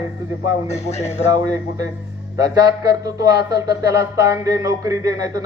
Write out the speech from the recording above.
तुझे पाहुणे कुठे आहेत, रावळे कुठे आहेत? त्याच्यात कर्तृत्व असेल तर त्याला स्थान दे, नोकरी दे, नाही तर.